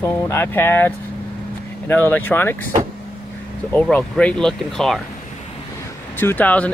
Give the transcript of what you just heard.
Phone, iPads, and other electronics. So overall, great looking car. 2000